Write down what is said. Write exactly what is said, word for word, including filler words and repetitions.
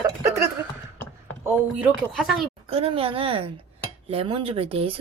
뜨거, 뜨거. 어우, 이렇게 화상이 끓으면은 레몬즙을 네.